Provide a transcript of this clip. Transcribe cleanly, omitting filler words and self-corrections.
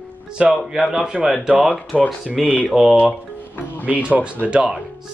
So you have an option where a dog talks to me or me talks to the dog.